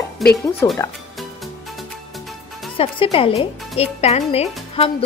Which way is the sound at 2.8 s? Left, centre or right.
Centre.